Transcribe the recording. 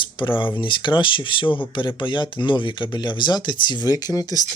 Справність. Краще всього перепаяти, нові кабеля взяти, ці викинути.